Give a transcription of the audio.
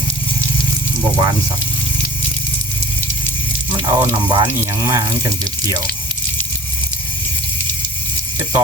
บ่หวานสับ มันเอาน้ำหวานอีหยังมามันจังเปรี้ยวๆ ไปต